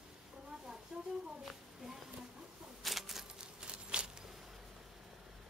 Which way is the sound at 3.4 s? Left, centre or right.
Centre.